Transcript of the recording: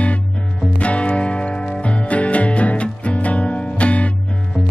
(no speech)